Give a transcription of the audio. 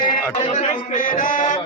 వేద.